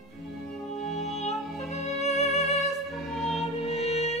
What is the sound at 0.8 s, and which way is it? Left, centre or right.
Music, left.